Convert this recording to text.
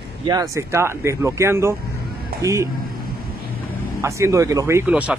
Ya se está desbloqueando y haciendo de que los vehículos